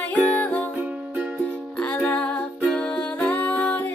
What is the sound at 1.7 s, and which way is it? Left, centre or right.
Music, left.